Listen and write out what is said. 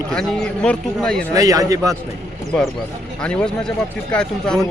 आणि मरतूक नाही ना? नाही, अजिबात नाही. बर बर आणि वजनाच्या बाबतीत काय तुमचा अनुभव?